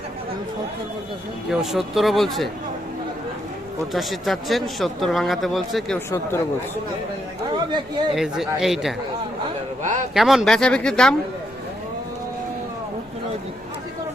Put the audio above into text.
কেউ 70ও বলছে। 85 চাচ্ছেন, 70 ভাঙাতে বলছে, কেউ 70ও বলছে। এই যে এইটা কেমন বেচা বিক্রির দাম?